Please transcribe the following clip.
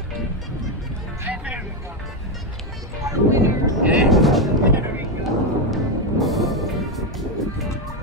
There we go. Yes, there we go.